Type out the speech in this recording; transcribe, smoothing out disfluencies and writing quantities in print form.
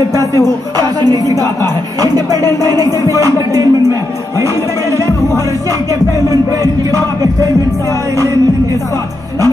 पैसे हो, पैसा नहीं सिखाता है। इंडिपेंडेंट मैं नहीं सिर्फ एंटरटेनमेंट में, इंडिपेंडेंट हूँ हर स्टेट के पेमेंट पे, इनके बाप के पेमेंट से आए लेन देन के साथ।